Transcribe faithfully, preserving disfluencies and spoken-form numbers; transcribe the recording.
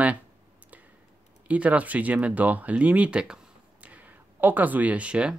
I teraz przejdziemy do limitek. Okazuje się,